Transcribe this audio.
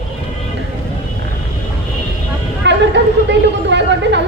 আল্লাহর কাছে শুধু এইটুকু দোয়া করবেন।